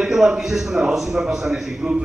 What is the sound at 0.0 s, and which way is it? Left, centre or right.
A man's voice, centre.